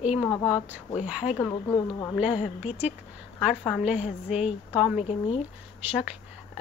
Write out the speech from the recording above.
إيه مع بعض، وحاجة مضمونة وعاملاها في بيتك، عارفة عاملاها إزاي، طعم جميل، شكل.